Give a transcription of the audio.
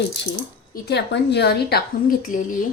इथे आपण ज्वारी टाकून घेतलेली आहे.